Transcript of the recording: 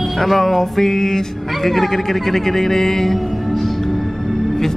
Hello, fish. Fish.